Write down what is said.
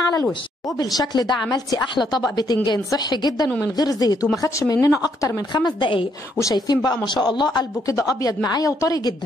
على الوش. وبالشكل ده عملتي أحلى طبق بتنجان صحي جدا ومن غير زيت، وما خدش مننا أكتر من 5 دقايق. وشايفين بقى ما شاء الله قلبه كده أبيض معايا وطري جدا.